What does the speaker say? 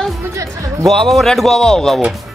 मुझे अच्छा लगा। गुआवा, वो रेड गुआवा होगा वो।